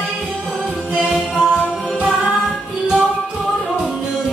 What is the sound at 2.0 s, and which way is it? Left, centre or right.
Music, right.